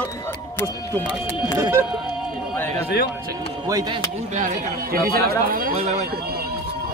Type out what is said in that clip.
Pues tú más. Vale, ¿en serio? Sí. Wait, espera, ¿Qué dice la palabra? Voy, voy, voy.